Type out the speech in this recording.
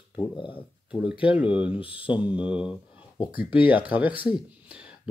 pour lequel nous sommes occupés à traverser.